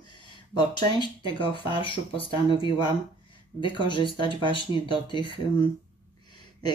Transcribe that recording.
Bo część tego farszu postanowiłam wykorzystać właśnie do tych